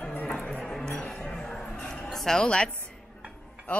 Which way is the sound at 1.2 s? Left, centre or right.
Centre.